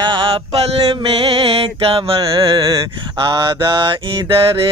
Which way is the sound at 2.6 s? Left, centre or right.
Right.